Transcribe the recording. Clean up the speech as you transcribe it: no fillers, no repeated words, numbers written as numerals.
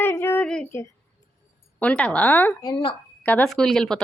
ఉంటావా కదా? స్కూల్కి వెళ్ళిపోతావా?